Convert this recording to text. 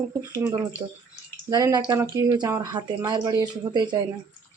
খুব সুন্দর হতো। জানি না কেন কী হয়েছে আমার হাতে, মায়ের বাড়ি এসে হতেই চায় না।